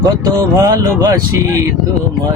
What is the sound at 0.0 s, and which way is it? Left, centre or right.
Speech, right.